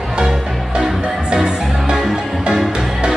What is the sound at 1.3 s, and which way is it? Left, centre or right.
Music, right.